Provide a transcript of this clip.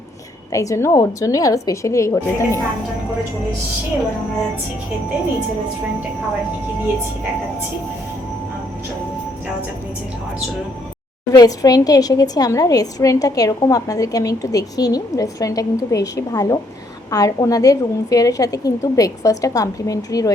তাই জন্য ওর জন্যই আরও স্পেশালি এই হোটেলটা নেওয়া। স্নান টান করে চলে এসেছি, এবার আমরা যাচ্ছি খেতে। নিচে রেস্টুরেন্টে খাবার কী কী দিয়েছি দেখাচ্ছি। চলো যাওয়া যাক নিচে খাওয়ার জন্য। রেস্টুরেন্টে এসে গেছি আমরা। রেস্টুরেন্টটা কীরকম আপনাদেরকে আমি একটু দেখিয়ে নিই। রেস্টুরেন্টটা কিন্তু বেশি ভালো, আর ওনাদের রুম ফেয়ারের সাথে কিন্তু ব্রেকফাস্টটা কমপ্লিমেন্টারি রয়েছে।